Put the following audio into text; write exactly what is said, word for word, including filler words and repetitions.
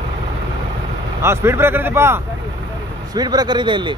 ಹಾಂ, speed breaker ಇದೆಯಪ್ಪ, speed breaker ಇದೆ ಇಲ್ಲಿ.